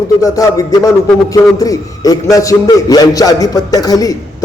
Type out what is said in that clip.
तथा विद्यमान उपमुख्यमंत्री एकनाथ शिंदे यांच्या आधिपत्याखाली.